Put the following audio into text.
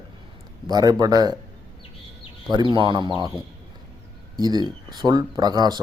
வரைபட பரிமாணமாகும். இது சொல் பிரகாசம்.